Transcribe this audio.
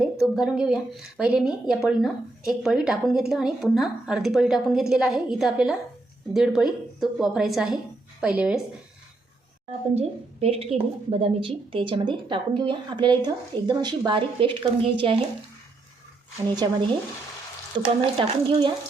तूप घालून घेऊया. पहिले मी या पळीनं एक पळी टाकून घेतलं आणि पुन्हा अर्धी पळी टाकून घेतलेलं आहे. इथं आपल्याला 1.5 पळी तूप वापरायचं आहे पहिल्या वेळेस. आपण जे पेस्ट केली बदामीची ते याच्यामध्ये टाकून घेऊया. आपल्याला इथं एकदम अशी बारीक पेस्ट करून घ्यायची आहे आणि याच्यामध्ये हे तुपामध्ये टाकून घेऊया.